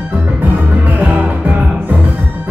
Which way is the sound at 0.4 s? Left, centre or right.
Right.